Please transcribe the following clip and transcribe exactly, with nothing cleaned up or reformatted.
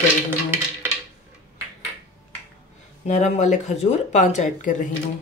कर रही हूँ। नरम वाले खजूर पांच ऐड कर रही हूँ।